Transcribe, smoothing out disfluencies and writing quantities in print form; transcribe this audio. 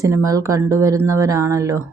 സിനിമകൾ കണ്ടുവരുന്നവരാണല്ലോ.